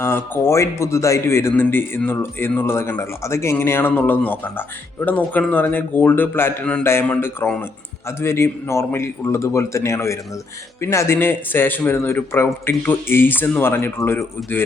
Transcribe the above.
Coin പുതുതായിട്ട് വരുന്നുണ്ട് എന്നുള്ളതൊക്കെ ഉണ്ടല്ലോ. അതൊക്കെ എങ്ങനെയാണെന്നുള്ളത് നോക്കണ്ട. ഇവിടെ നോക്കുകയാണെന്ന് പറഞ്ഞാൽ gold, platinum, diamond, crown അതുവരെയും നോർമലി ഉള്ളതുപോലെ തന്നെയാണ് വരുന്നത്. പിന്നെ അതിന് ശേഷം വരുന്ന ഒരു prompting to ace എന്ന് പറഞ്ഞിട്ടുള്ളൊരു ഇത്.